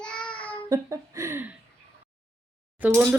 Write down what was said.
তো বন্ধু।